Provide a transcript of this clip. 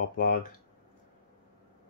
Plug.